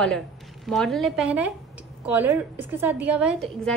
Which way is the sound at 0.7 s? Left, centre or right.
Centre.